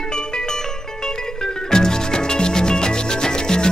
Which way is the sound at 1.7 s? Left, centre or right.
Centre.